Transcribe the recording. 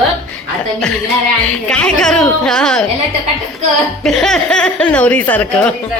आता मी निघणार आहे आणि काय करू? हा. याला टकाटक कर. नवरीसारखं.